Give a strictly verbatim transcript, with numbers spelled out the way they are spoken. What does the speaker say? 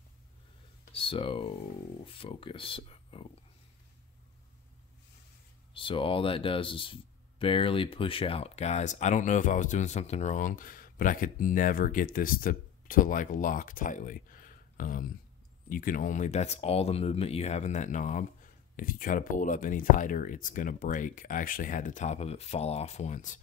So focus. Oh. So all that does is barely push out, guys. I don't know if I was doing something wrong, but I could never get this to, to like lock tightly. Um, you can only, that's all the movement you have in that knob. If you try to pull it up any tighter, it's gonna break. I actually had the top of it fall off once.